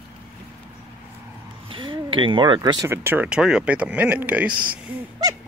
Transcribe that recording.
Getting more aggressive and territorial by the minute, guys.